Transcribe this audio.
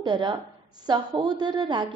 ಸಹೋದರರಾಗಿ.